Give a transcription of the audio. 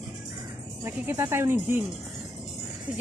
Nakikita tayo ni Jing. Si